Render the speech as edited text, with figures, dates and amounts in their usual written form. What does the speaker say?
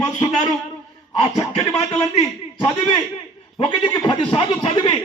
వస్తున్నారు. ఆ చక్కటి మాటలన్నీ చదివి 1కి 10 సార్లు చదివి.